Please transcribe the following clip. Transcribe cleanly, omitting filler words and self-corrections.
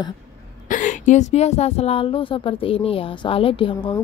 Yes, biasa selalu seperti ini ya. Soalnya di Hongkong.